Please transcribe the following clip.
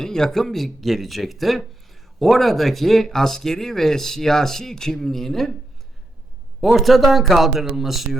Yakın bir gelecekte oradaki askeri ve siyasi kimliğinin ortadan kaldırılması.